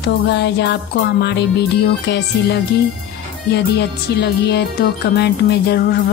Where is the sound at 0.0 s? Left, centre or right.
Left.